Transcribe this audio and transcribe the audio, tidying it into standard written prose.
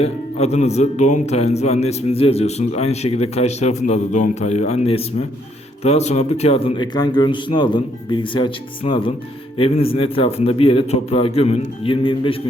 Adınızı, doğum tarihinizi ve anne isminizi yazıyorsunuz. Aynı şekilde karşı tarafın da adı, doğum tarihi ve anne ismi. Daha sonra bu kağıdın ekran görüntüsünü alın, bilgisayar çıktısını alın. Evinizin etrafında bir yere toprağa gömün. 20-25 gün.